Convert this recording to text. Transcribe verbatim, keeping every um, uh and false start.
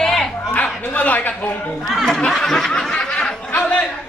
อ้าวนึกว่าลอยกระทง เอาเลย